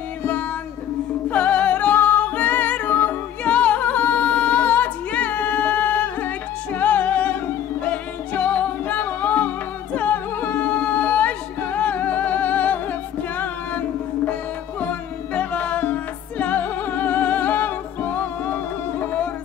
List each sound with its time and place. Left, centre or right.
1.3 s music: centre
15.3 s music: centre